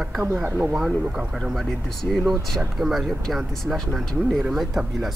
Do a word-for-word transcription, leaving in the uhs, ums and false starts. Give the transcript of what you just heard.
Kamwe harino wahanu lo kakajamba de dossier lo t-shirt kama je ti anti slash na ntini ne rema tabulation.